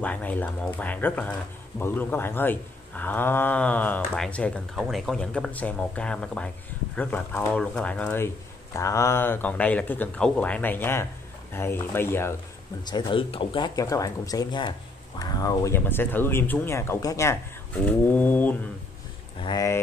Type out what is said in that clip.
Bạn này là màu vàng rất là bự luôn các bạn ơi. Bạn xe cần cẩu này có những cái bánh xe màu cam mà các bạn, rất là to luôn các bạn ơi. Đó, còn đây là cái cần cẩu của bạn này nha. Đây, bây giờ mình sẽ thử cẩu cát cho các bạn cùng xem nha. Wow, bây giờ mình sẽ thử ghim xuống nha, cẩu cát nha. Đây.